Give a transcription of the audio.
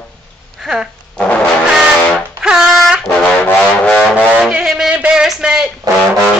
Huh. Ha! Ha! Look at him in embarrassment.